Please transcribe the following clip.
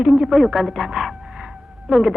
இடிஞ்சு போய் உட்கார்ந்துட்டாங்க. நீங்க.